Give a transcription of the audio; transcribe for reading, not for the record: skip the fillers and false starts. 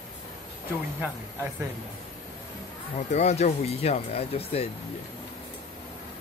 足危险的，爱细腻。哦，对啊，足危险的，爱足细腻的。